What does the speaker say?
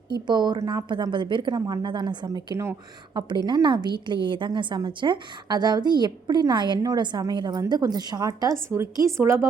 இப்போ ஒரு 40-50 பேருக்கு நம்ம அன்னதானம் சமைக்கணும் அப்படின்னா நான் வீட்டிலையே தாங்க சமைச்சேன். அதாவது எப்படி நான் என்னோடய சமையலை வந்து கொஞ்சம் ஷார்ட்டாக சுருக்கி சுலப.